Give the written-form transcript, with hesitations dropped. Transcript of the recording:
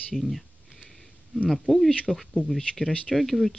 Синяя. На пуговичках, пуговички расстегиваются.